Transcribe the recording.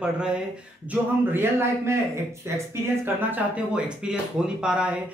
पड़ रहे हैं, जो हम रियल लाइफ में एक्सपीरियंस करना चाहते हैं वो एक्सपीरियंस हो नहीं पा रहा है।